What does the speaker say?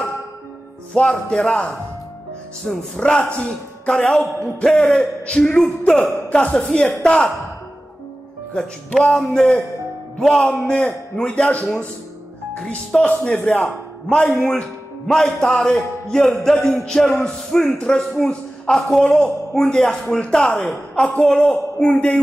Foarte rar sunt frații care au putere și luptă ca să fie tari. Căci, Doamne, Doamne, nu-i de ajuns. Hristos ne vrea mai mult, mai tare. El dă din cerul sfânt răspuns acolo unde e ascultare, acolo unde e.